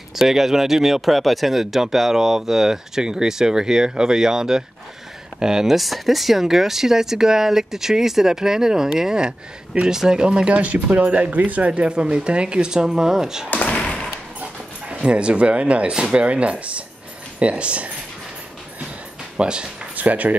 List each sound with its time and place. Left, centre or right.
0.1 s speech: centre
13.5 s a sound: left
14.9 s speech: right
19.3 s speech: centre
20.0 s speech: right